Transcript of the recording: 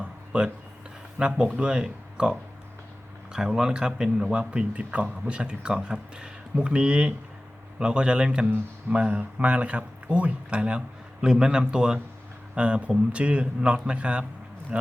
เปิด หน้าปกด้วยเกาะ ขายหัวเราะนะครับ เป็นแบบว่าผู้หญิงติดเกาะกับผู้ชายติดเกาะครับ มุกนี้ เราก็จะเล่นกันมามากเลยครับโอ้ยตายแล้ว ลืมแนะนำตัว ผมชื่อน็อตนะครับ